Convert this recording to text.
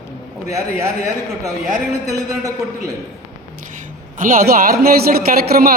ಅವ್ರು ಯಾರು ಯಾರು ಯಾರಿಗೆ ಕೊಟ್ಟರು? ಅವ್ರು ಯಾರಿಗೂ ತಲೆದಂಡ ಕೊಟ್ಟಿಲ್ಲ ಇಲ್ಲಿ. ಅಲ್ಲ, ಅದು ಆರ್ಗನೈಸ್ಡ್ ಕಾರ್ಯಕ್ರಮ.